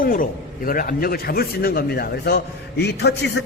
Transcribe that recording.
으로 이거를 압력을 잡을 수 있는 겁니다. 그래서 이 터치.